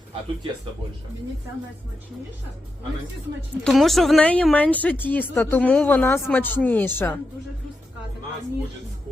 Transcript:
А тут тесто больше. Мені ця найсмачніша. Вони всі смачні. Тому що в неї менше тіста, тому вона смачніша. Дуже хрустка, така У нас будет ніжна.